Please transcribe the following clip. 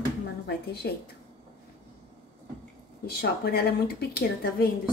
Mas não vai ter jeito. Ixi, ó, a panela é muito pequena, tá vendo,